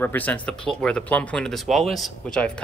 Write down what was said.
Represents where the plumb point of this wall is, which I've